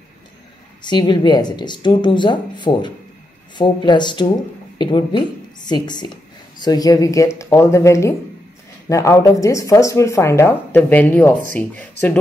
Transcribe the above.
C will be as it is. 2 2s are 4. 4 plus 2, it would be 6c. So here we get all the value. Now out of this, first we'll find out the value of C. So